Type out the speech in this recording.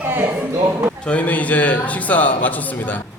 저희는 이제 식사 마쳤습니다.